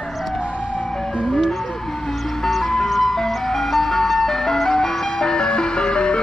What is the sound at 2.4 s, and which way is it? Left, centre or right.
Ice cream truck, centre.